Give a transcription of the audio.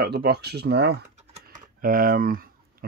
Out of the boxes now. I'm